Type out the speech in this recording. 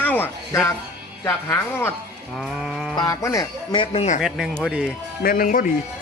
าวอ่ะจากหางมาฮอด อ๋อ ปากมันเนี่ยเมตรหนึ่งอ่ะ เม็ดหนึ่งพอดี เมตรหนึ่งพอดี